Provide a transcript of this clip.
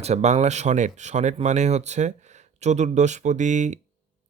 আচ্ছা, Bangla sonnet, sonnet মানে হচ্ছে চতুর্দশপদী।